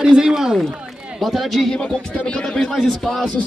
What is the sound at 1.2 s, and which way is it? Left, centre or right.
Speech, centre.